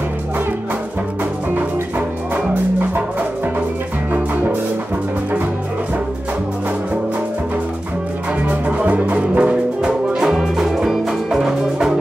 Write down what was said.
(no speech)